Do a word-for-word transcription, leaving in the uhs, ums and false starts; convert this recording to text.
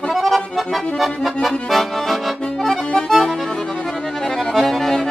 (no speech)